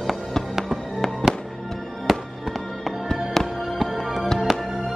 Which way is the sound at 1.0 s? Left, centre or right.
Centre.